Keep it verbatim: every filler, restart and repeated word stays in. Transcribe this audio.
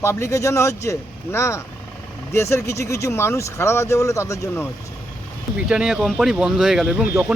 পাবলিকের জন্য হচ্ছে না, দেশের কিছু কিছু মানুষ খারাপ আছে বলে তাদের জন্য হচ্ছে। ব্রিটানিয়া কোম্পানি বন্ধ হয়ে গেল এবং যখন।